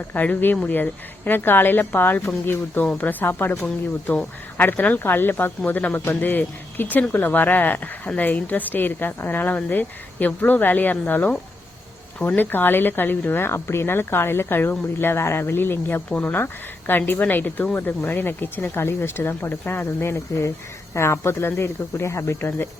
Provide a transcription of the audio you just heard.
கழுவே முடியாது. ஏன்னா காலையில் பால் பொங்கி ஊற்றும், அப்புறம் சாப்பாடு பொங்கி ஊற்றும். அடுத்த நாள் காலையில் பார்க்கும்போது நமக்கு வந்து கிச்சனுக்குள்ளே வர அந்த இன்ட்ரெஸ்டே இருக்காது. அதனால் வந்து எவ்வளோ வேலையாக இருந்தாலும் ஒன்று காலையில் கழுவிடுவேன். அப்படி என்னால் காலையில் கழுவ முடியல, வேறு வெளியில் எங்கேயா போகணுன்னா கண்டிப்பாக நைட்டு தூங்குறதுக்கு முன்னாடி நான் கிச்சனை கழுவி வச்சுட்டு தான் படுப்பேன். அது வந்து எனக்கு அப்போத்துலேருந்து இருக்கக்கூடிய ஹேபிட் வந்து.